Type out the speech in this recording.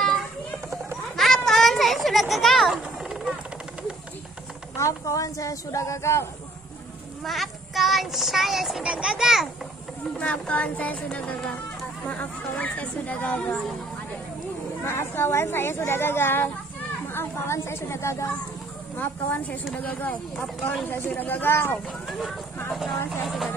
Maaf kawan, saya sudah gagal. Maaf kawan, saya sudah gagal. Maaf kawan, saya sudah gagal. Maaf kawan, saya sudah gagal. Maaf kawan, saya sudah gagal. Maaf kawan, saya sudah gagal. Maaf kawan, saya sudah gagal. Maaf kawan, saya sudah gagal. Maaf kawan, saya sudah gagal. Maaf kawan, saya sudah gagal.